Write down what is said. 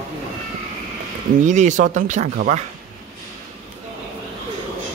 你得稍等片刻吧。